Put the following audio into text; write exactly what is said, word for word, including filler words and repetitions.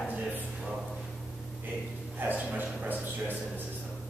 If, well, it has too much compressive stress in the system.